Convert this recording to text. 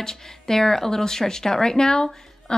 They're a little stretched out right now.